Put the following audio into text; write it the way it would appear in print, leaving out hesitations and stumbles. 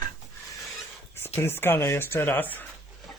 Spryskane jeszcze raz.